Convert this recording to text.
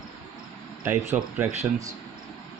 Types of fractions.